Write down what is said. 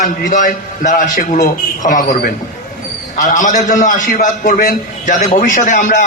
হৃদয় দ্বারা সেগুলো ক্ষমা করবেন আর আমাদের জন্য আশীর্বাদ করবেন, যাতে ভবিষ্যতে আমরা।